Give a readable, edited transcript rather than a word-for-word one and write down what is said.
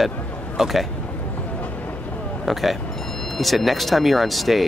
Okay. Okay. He said, next time you're on stage,